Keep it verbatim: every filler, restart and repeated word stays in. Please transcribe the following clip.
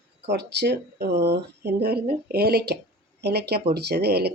കുറച്ച് എന്തുവായിരുന്നു, ഏലക്ക ഏലക്ക പൊടിച്ചത്, ഏല.